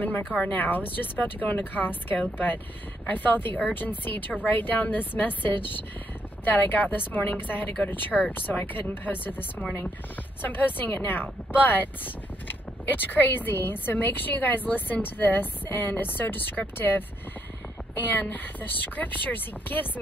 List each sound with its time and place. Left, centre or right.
0.0 s a woman's voice: left
18.1 s a woman's voice: left